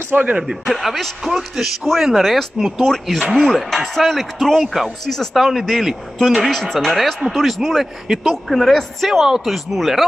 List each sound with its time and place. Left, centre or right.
0.1 s speech: right
0.7 s speech: centre
5.3 s speech: centre
6.4 s speech: centre
6.9 s speech: centre